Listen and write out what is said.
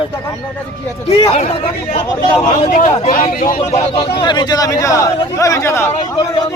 কি আছে? এটা আমার অধিকার। মির্জাদা, মির্জাদা, মির্জাদা।